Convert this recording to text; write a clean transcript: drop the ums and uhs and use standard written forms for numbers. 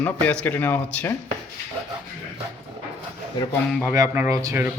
পেঁয়াজ কেটে নেওয়া হচ্ছে। এরকমভাবে আপনারা হচ্ছে এরকম।